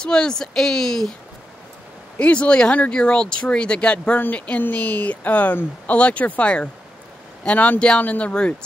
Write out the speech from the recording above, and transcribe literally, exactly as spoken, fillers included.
This was a easily a hundred year old tree that got burned in the um, electric fire, and I'm down in the roots.